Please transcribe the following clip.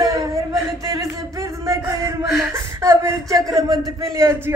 Hermana Teresa, perdonaykuy, hermana. A ver, chakramanta peleanchik.